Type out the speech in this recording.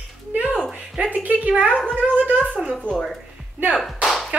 No, do I have to kick you out? Look at all the dust on the floor. No, come.